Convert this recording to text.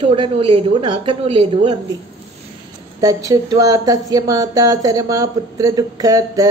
చూడను లేదు, నాకను లేదు అంది. తచ్చుత్వా తస్య మాతా సరమా పుత్ర దుఃఖార్త.